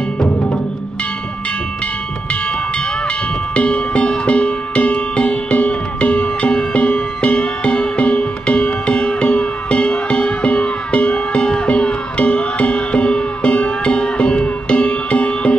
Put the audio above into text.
(no speech)